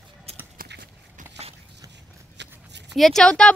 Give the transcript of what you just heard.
ये चौथा।